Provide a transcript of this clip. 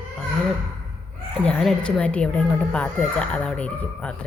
അങ്ങനെ ഞാനടിച്ച് മാറ്റി എവിടെയും കൊണ്ട് പാത്ത് വെച്ചാൽ അതവിടെ ഇരിക്കും. അത്രേ.